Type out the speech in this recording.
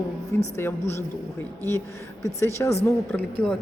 Він стояв дуже довгий. І під цей час знову прилетіла.